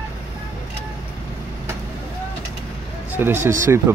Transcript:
So this is Super